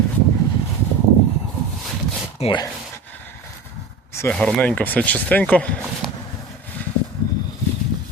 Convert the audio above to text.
Ой. Все гарненько, все чистенько.